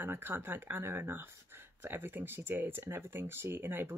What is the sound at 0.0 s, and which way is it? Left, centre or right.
Speech, right.